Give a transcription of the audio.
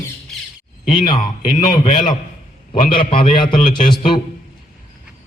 ఈయన ఎన్నో వేల వందల పాదయాత్రలు చేస్తూ.